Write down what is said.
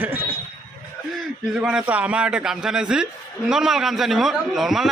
কিছু মানে তো হামার একটা গামছা নেছি, নর্মাল গামছা নিমো, নর্মাল।